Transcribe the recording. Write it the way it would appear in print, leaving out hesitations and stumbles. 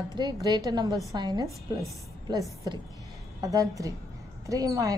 3, greater number sign is plus, plus 3. அதான் 3. 3 minus.